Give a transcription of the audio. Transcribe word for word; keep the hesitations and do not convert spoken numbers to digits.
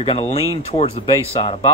You're gonna lean towards the bay side about.